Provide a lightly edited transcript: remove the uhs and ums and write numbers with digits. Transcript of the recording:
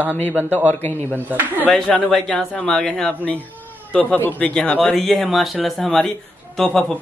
हमें ही बनता और कहीं नहीं बनता। भाई शानू भाई के यहाँ से हम आ गए हैं अपनी तोहफा फुप्पी के यहाँ। और ये है माशाल्लाह से हमारी तोहफा फुप्पी।